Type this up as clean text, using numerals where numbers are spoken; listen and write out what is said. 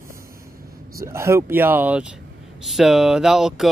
Hope Yard. So that'll go.